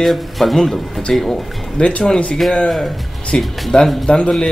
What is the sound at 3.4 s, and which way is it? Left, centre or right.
Music, centre.